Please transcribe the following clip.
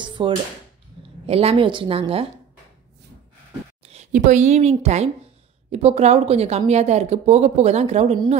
Food எல்லாமே வச்சுருந்தாங்க. இப்போ ஈவினிங் டைம். இப்போ க்ரௌட் கொஞ்சம் கம்மியாக தான் இருக்குது. போக போக தான் க்ரௌட் இன்னும்.